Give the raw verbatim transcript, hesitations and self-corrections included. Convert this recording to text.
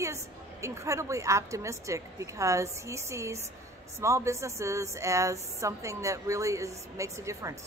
He is incredibly optimistic because he sees small businesses as something that really is makes a difference.